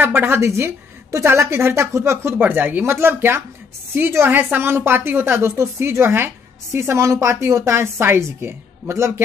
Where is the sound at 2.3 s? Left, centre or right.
Right.